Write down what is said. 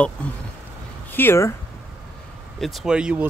Here, it's where you will